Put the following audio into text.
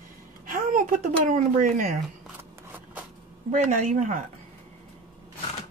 How am I gonna put the butter on the bread now? Bread not even hot.